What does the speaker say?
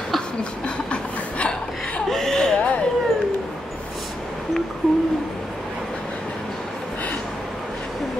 可爱的。要哭了。